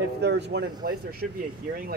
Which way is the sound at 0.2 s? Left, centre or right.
Right.